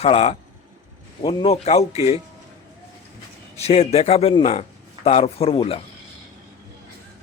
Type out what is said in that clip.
ছাড়া অন্য কাউকে সে দেখাবেন না তার ফর্মুলা।